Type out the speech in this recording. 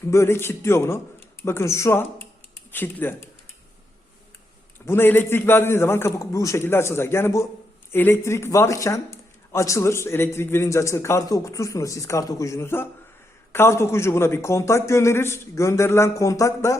Böyle kilitliyor bunu. Bakın şu an kilitli. Buna elektrik verdiğiniz zaman kapı bu şekilde açılacak. Yani bu elektrik varken açılır. Elektrik verince açılır. Kartı okutursunuz siz kart okuyucunuza. Kart okuyucu buna bir kontak gönderir. Gönderilen kontak da